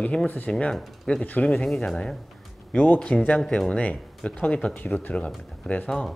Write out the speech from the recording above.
힘을 쓰시면 이렇게 주름이 생기잖아요. 요 긴장 때문에 요 턱이 더 뒤로 들어갑니다. 그래서